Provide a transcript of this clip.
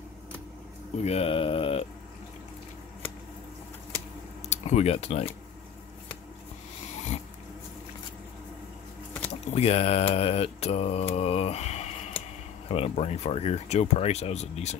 We got, who we got tonight? We got, having a brain fart here. Joe Price, that was a decent